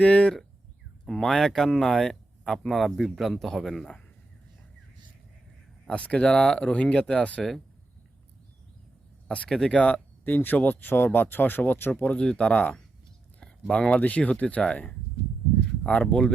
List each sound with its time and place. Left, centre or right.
0.0 s speech: centre
1.0 s speech: centre
5.8 s speech: centre
9.2 s speech: left
12.1 s speech: centre